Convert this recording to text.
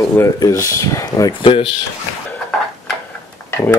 Outlet is like this. We